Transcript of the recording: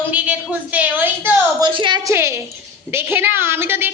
জঙ্গিকে খুঁজতে ওই তো বসে আছে, দেখে নাও। আমি তো।